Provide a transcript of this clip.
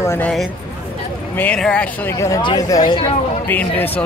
Lemonade. Me and her are actually going to do the Bean Boozled.